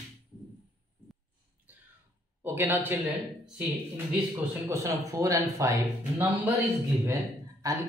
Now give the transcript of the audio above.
Okay, now children, see in this question, question of 4 and 5, number is given and